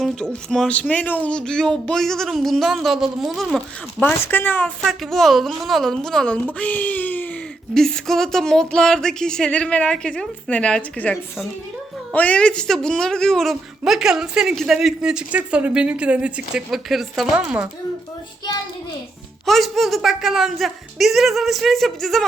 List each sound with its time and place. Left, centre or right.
0.0 s speech: centre
0.7 s speech: left
1.3 s speech: centre
4.0 s speech: left
5.1 s speech: centre
6.2 s speech: left
7.7 s speech: centre
9.5 s a woman's voice: left
12.4 s speech: centre
13.8 s a woman's voice: centre
15.3 s a woman's voice: right
16.7 s speech: centre
19.5 s speech: centre